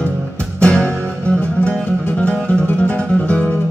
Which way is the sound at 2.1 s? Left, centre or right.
Centre.